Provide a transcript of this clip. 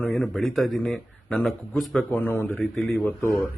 ಏನು ಬೆಳೀತಾ ಇದ್ದೀನಿ, ನನ್ನ ಕುಗ್ಗಿಸ್ಬೇಕು ಅನ್ನೋ ಒಂದು ರೀತಿಲಿ ಇವತ್ತು.